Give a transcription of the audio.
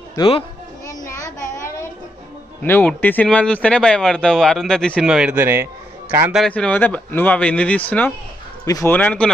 నువ్వు ఉట్టి సినిమాలు చూస్తేనే భయపడతావు. అరుంధతి సినిమా పెడితేనే, కాంతార సినిమా పెడితే నువ్వు అవి ఎన్ని తీస్తున్నావు? నీ ఫోన్ అనుకున్నావు.